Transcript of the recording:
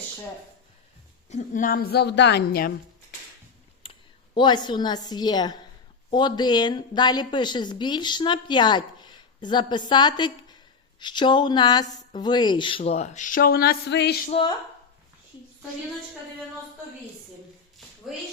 Нам завдання. Ось у нас є 1. Далі пише збільш на 5. Записати, що у нас вийшло. Що у нас вийшло? Сторіночка 98. Вийшло.